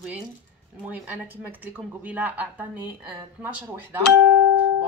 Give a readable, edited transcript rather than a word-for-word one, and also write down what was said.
زوين. المهم أنا كما قلت لكم قبيلة أعطاني 12 وحده.